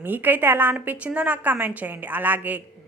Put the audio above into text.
మీకైతే ఎలా అనిపించిందో నాకు కమెంట్ చేయండి. అలాగే.